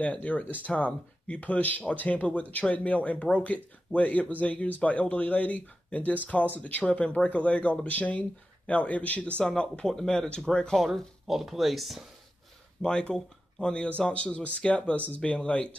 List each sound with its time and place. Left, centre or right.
0.0 s speech: left
9.4 s speech: centre
10.8 s speech: centre
12.8 s speech: centre